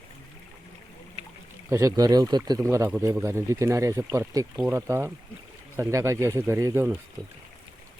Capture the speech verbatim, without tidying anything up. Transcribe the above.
कसे घरे होतात ते तुमका दाखवतो. हे बघा, नदी किनारे असे प्रत्येक पोर आता संध्याकाळची असे घरी घेऊन असतात.